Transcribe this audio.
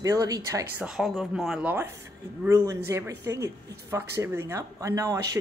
Takes the hog of my life. It ruins everything. It fucks everything up. I know I should.